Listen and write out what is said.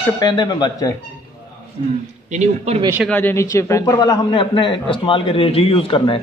कि पेंदे में बच जाए। यानी ऊपर बेशक आ जाए, नीचे ऊपर वाला हमने अपने इस्तेमाल के लिए रीयूज़ करना है।